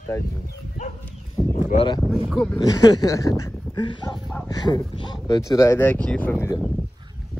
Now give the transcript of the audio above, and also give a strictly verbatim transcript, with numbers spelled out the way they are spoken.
Tadinho. Bora? Vou tirar ele aqui, família.